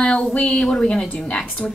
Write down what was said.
What are we gonna do next?